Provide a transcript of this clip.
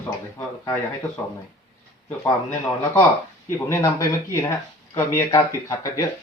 สอบเลยเพราะลูกค้าอยากให้ทดสอบหน่อย เพื่อความแน่นอนแล้วก็ที่ผมแนะนำไปเมื่อกี้นะฮะก็มีอาการติดขัดกันเยอะ